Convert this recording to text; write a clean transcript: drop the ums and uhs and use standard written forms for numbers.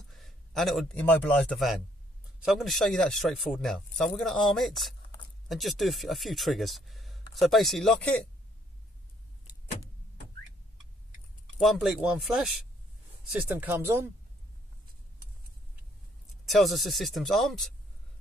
and it would immobilize the van. So I'm going to show you that straightforward now. So we're going to arm it and just do a few triggers. So basically lock it, one bleep, one flash, system comes on, tells us the system's armed.